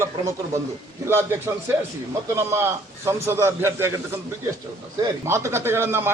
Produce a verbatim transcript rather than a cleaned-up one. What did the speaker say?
ಪ್ರಮುಖರು ಬಂದು ಜಿಲ್ಲಾಧ್ಯಕ್ಷರನ್ನು ಸೇರಿಸಿ ಮತ್ತು ನಮ್ಮ ಸಂಸದ ಅಭ್ಯರ್ಥಿಯಾಗಿರ್ತಕ್ಕಂಥ ಬ್ರಿಜೇಶ್ ಚೌಟ ಸೇರಿ ಮಾತುಕತೆಗಳನ್ನ.